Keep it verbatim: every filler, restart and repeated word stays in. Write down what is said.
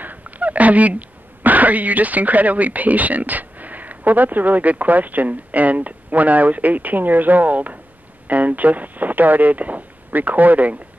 Have you, are you just incredibly patient? Well, that's a really good question. And when I was eighteen years old and just started recording,